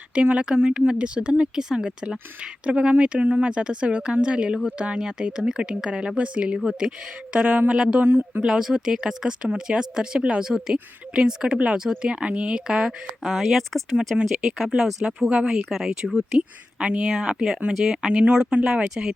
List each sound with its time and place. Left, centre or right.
0.1 s speech: right
7.7 s speech: centre
8.0 s speech: right
8.4 s speech: centre
13.3 s speech: centre
14.1 s speech: centre
16.8 s speech: right
17.1 s speech: centre